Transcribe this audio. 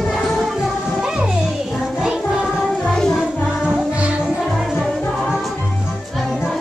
Hey!